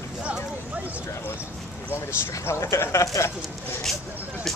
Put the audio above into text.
Straddle it. You want me to straddle it?